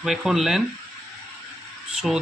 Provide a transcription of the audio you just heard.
Wake on LAN. So